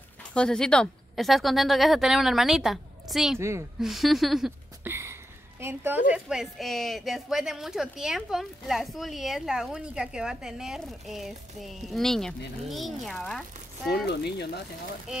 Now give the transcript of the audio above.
Josecito, ¿estás contento que vas a tener una hermanita? Sí. Sí. Entonces, pues, después de mucho tiempo, la Zuli es la única que va a tener, niña. Niña, ¿va? Full los niños nacen ahora.